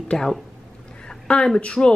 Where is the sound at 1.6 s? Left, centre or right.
Centre.